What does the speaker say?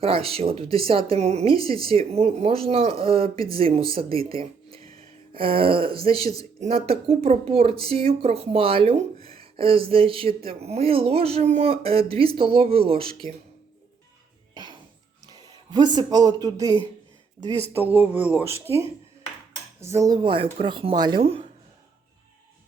Краще. От в 10 місяці можна під зиму садити. Значить, на таку пропорцію крохмалю, значить, ми ложимо 2 столові ложки. Висипала туди 2 столові ложки, заливаю крохмалем.